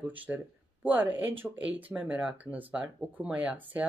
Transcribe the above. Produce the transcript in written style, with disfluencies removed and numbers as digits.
Burçları. Bu ara en çok eğitime merakınız var. Okumaya, seyahat.